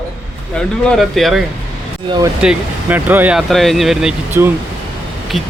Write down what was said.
Ground floor എത്തി, ഇറങ്ങി. ഒറ്റയ്ക്ക് മെട്രോ യാത്ര കഴിഞ്ഞ് വരുന്ന കിച്ചുവും.